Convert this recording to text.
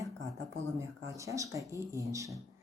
М'яка та полум'яка чашка і інше.